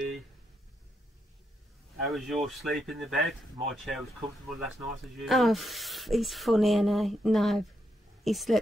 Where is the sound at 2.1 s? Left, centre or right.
Centre.